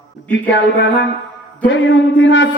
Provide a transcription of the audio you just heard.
বিকালবেলা দৈনন্দিন।